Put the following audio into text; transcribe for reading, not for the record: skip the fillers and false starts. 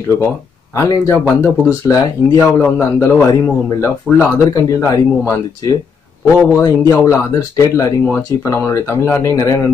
இருக்கோம். Online job வந்த புதுசில் இந்தியாவில் வந்து அந்தளவு அறிமுகம் இல்லை, ஃபுல்லாக அதர் கண்ட்ரியில் தான் அறிமுகமாக இருந்துச்சு. போக போக இந்தியாவில் அதர் ஸ்டேட்டில் அறிமுகம் ஆச்சு. இப்போ நம்மளுடைய தமிழ்நாட்டிலையும் நிறைய.